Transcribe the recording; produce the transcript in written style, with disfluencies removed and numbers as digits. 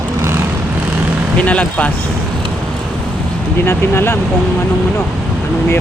Pinalagpas. Hindi natin alam kung anong meron.